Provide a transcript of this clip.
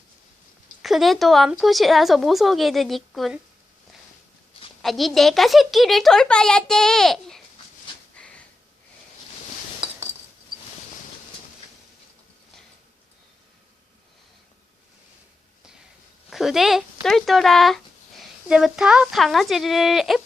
그래도 암컷이라서 모성애는 있군. 아니, 내가 새끼를 돌봐야 돼. 그래, 똘똘아. 이제부터 강아지를.